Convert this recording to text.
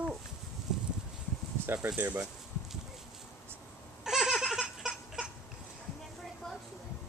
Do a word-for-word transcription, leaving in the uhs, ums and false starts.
Stop right there, bud. I'm getting pretty close to it.